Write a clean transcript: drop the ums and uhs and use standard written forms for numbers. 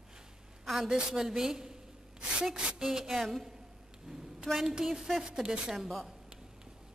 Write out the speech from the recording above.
And this will be 6 a.m. 25th December.